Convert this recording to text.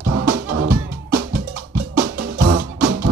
(no speech)